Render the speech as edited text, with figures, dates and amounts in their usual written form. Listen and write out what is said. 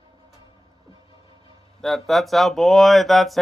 That's our boy. That's